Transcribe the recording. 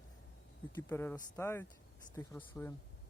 які переростають з тих рослин.